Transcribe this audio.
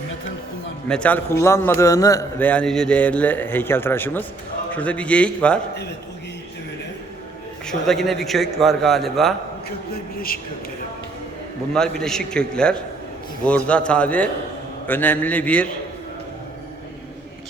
Metal kullanmıyor. Metal kullanmadığını beyan ediyor değerli heykeltıraşımız. Şurada bir geyik var. Evet, o geyik de öyle. Şurada yine bir kök var galiba. Bu kökler bileşik kökler. Bunlar bileşik kökler. Burada tabi önemli bir.